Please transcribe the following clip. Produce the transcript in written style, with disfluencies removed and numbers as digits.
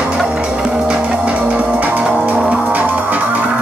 (no speech)